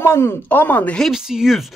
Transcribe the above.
Aman aman hepsi 100.